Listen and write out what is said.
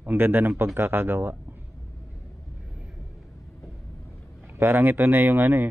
Ang ganda ng pagkakagawa. Parang ito na yung ano eh.